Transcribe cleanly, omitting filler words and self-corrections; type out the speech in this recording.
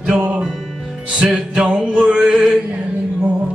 Door, said, don't worry anymore.